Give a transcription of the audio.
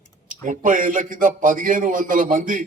30 ఏళ్ల కింద 1500 మంది.